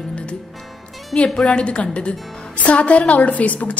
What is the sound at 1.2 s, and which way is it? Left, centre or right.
A woman's voice, left.